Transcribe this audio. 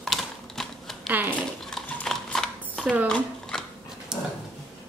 Alright, so.